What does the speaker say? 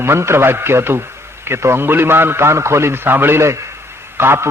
મંત્ર વાક્ય હતું કે તો અંગુલીમાન કાન ખોલીને સાંભળી લે, કાપ.